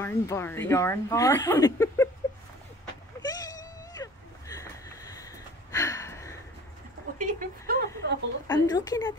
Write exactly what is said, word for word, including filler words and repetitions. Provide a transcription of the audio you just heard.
Yarn barn. The yarn barn. What are you filming the whole thing? I'm looking at